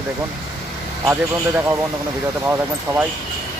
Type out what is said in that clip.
দেখুন। আজ এই পর্যন্ত, দেখা হবে অন্য কোনো ভিডিওতে। ভালো থাকবেন সবাই।